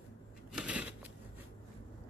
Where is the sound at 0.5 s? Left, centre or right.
Centre.